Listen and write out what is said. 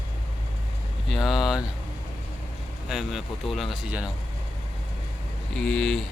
Yan. Ay, may naputulan kasi dyan oh. Sige.